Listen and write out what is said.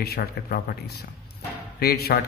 Shortcut properties. Create shortcut.